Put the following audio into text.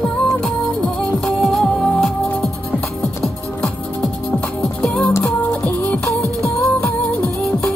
Know my name, do you? You don't even know my name, do